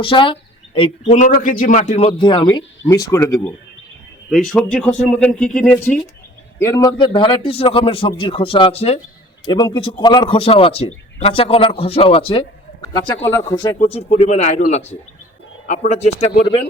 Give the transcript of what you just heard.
খোসা এই 15 কেজি মাটির মধ্যে আমি মিক্স করে দেব। তো এই সবজির খোসার মধ্যে আমি কী কী নিয়েছি? এর মধ্যে ভ্যারাইটিস রকমের সবজির খোসা আছে এবং কিছু কলার খোসাও আছে, কাঁচা কলার খোসাও আছে। কাঁচা কলার খোসায় প্রচুর পরিমাণে আয়রন আছে। আপনারা চেষ্টা করবেন।